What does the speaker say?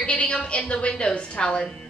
You're getting them in the windows, Talon.